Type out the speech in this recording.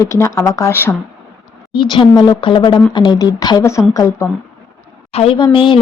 దొరికిన అవకాశం. ఈ జన్మలో కలవడం అనేది దైవ సంకల్పం. దైవమే.